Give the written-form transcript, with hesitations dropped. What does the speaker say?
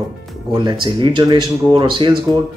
goal, let's say lead generation goal or sales goal.